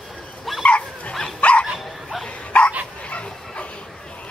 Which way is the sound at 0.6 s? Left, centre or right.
Left.